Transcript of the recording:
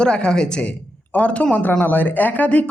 রাখা হয়েছে। অর্থ মন্ত্রণালয়ের একাধিক।